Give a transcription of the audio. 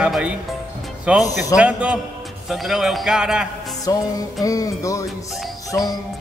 Aí. Som, testando. Sandrão é o cara. Som, 1, 2, som.